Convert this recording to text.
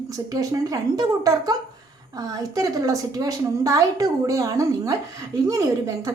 സിറ്റുവേഷനുണ്ട്. രണ്ട് കൂട്ടർക്കും ഇത്തരത്തിലുള്ള സിറ്റുവേഷൻ ഉണ്ടായിട്ട് കൂടെയാണ് നിങ്ങൾ ഇങ്ങനെയൊരു ബന്ധ.